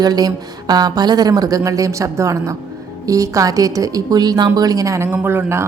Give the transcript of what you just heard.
കളുടെയും പലതരം മൃഗങ്ങളുടെയും ശബ്ദമാണെന്നോ. ഈ കാറ്റേറ്റ് ഈ പുൽനാമ്പുകൾ ഇങ്ങനെ അനങ്ങുമ്പോഴുള്ള.